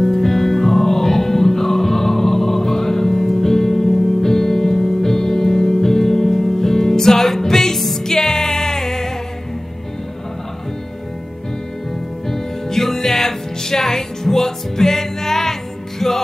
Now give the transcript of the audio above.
Hold on. Don't be scared. You'll never change what's been and gone.